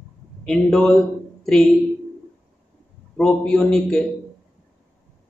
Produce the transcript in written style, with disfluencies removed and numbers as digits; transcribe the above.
Indole 3 propionic.